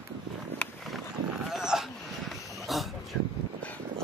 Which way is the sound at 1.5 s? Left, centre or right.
Centre.